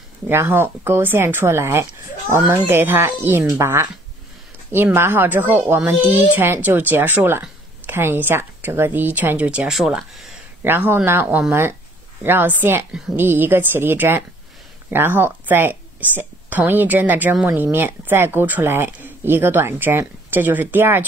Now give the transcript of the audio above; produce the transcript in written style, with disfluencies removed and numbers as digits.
然后勾线出来，我们给它引拔，引拔好之后，我们第一圈就结束了。看一下，这个第一圈就结束了。然后呢，我们绕线立一个起立针，然后在同一针的针目里面再勾出来一个短针，这就是第二。